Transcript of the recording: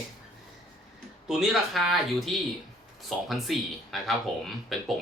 ตัวนี้ราคาอยู่ที่ 2,400 นะครับผมเป็นโป่ง